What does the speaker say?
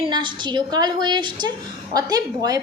নাশ চিরকাল হয়ে এসছে, অতএব ভয়।